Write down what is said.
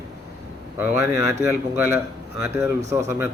ഭഗവാനെ ആറ്റുകാൽ പൊങ്കാല, ആറ്റുകാൽ ഉത്സവ സമയത്ത്.